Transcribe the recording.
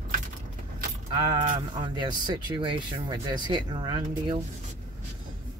On this situation with this hit and run deal.